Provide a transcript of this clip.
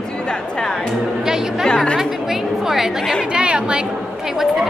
Do that tag. Yeah, you better. Yeah. I've been waiting for it. Like every day I'm like, okay, what's the